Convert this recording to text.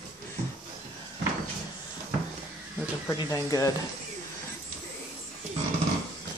Looking pretty dang good.